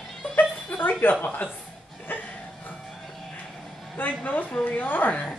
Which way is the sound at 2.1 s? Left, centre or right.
Left.